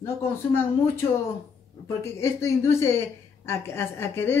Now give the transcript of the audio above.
No consuman mucho, porque esto induce a querer.